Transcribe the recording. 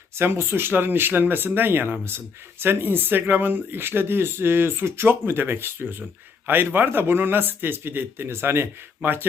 Sen bu suçların işlenmesinden yana mısın? Sen Instagram'ın işlediği suç yok mu demek istiyorsun? Hayır, var da bunu nasıl tespit ettiniz? Hani mahkeme